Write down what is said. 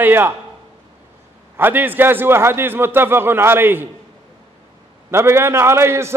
Xadiiskaasi waa xadiis muttafaqun calayhi. Nabigeena calayhi.